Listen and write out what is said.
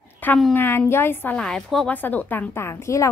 ทำงานย่อยสลายพวกวัสดุต่างๆที่เรา